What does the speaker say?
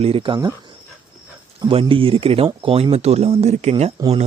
சொல்லியிருக்காங்க. வண்டி இருக்கிற இடம் கோயம்புத்தூரில் வந்து இருக்குங்க. ஓனர்.